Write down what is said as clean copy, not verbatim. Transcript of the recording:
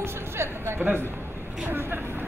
Подожди.